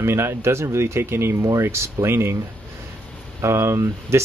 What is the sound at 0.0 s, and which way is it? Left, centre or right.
Speech, right.